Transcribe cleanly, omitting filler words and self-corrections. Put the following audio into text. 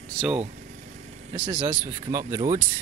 So, this is us, we've come up the road.